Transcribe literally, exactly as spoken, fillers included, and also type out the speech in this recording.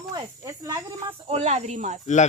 ¿Cómo es? ¿Es lágrimas o lágrimas?